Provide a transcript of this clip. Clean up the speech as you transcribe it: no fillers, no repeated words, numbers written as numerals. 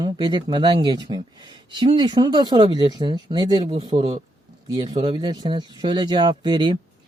Belirtmeden geçmeyeyim. Şimdi şunu da sorabilirsiniz. Nedir bu soru diye sorabilirsiniz. Şöyle cevap vereyim.